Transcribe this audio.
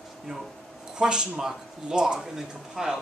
You know, question mark log and then compile.